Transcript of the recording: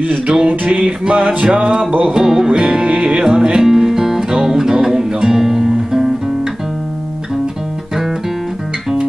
Don't take my job away, honey. No, no, no.